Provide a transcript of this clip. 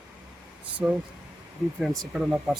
So ఇది friends ఇక్కడ ఉన్న పరిస్థితి.